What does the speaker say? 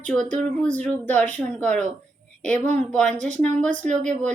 চতুর্ভুজ রূপ দর্শন করো। এবং 50 নম্বর শ্লোকে।